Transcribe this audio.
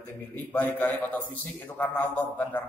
Milih, baik gaib atau fisik, itu karena Allah, bukan karena.